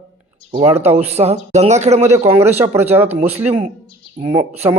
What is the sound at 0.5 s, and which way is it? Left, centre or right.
Speech, centre.